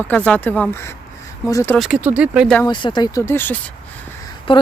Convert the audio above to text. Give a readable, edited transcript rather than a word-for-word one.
Показати вам. Може, трошки туди пройдемося та й туди щось.